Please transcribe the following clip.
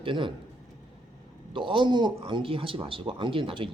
때는 너무 암기하지 마시고, 암기는 나중에.